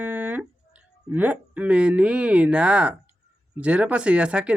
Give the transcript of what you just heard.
মুমিনিনা, জেরের পাশে ইয়া সাকিন।